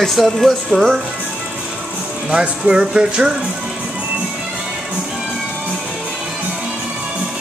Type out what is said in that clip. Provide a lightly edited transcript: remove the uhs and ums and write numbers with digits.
I said Whisper. Nice clear picture.